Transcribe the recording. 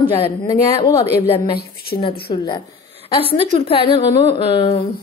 Gəlir? Niyə onlar evlənmək fikrinə düşürlər? Əslində Gülpərinin onu.